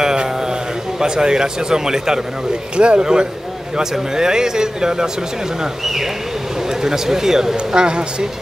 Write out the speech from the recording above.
Pasa de gracioso a molestarme, ¿no? Claro, pero bueno, ¿qué va a ser? La solución es una cirugía, pero... Ajá, sí.